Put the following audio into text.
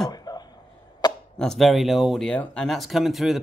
That's very low audio, and that's coming through the